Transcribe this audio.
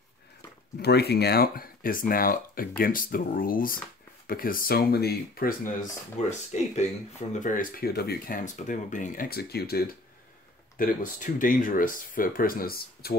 Breaking out is now against the rules because so many prisoners were escaping from the various POW camps, but they were being executed, that it was too dangerous for prisoners to